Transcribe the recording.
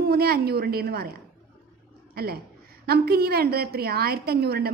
3500-ന്റെ എന്ന് പറയാം അല്ലേ? നമുക്ക് ഇനി വേണ്ടത് എത്രയാണ്? 1500-ന്റെ.